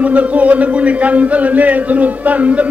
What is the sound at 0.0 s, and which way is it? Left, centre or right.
Speech, right.